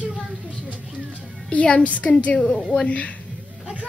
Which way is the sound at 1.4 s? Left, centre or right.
Left.